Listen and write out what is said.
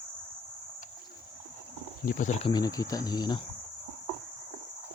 Hindi pa talaga kami nakita ni ano.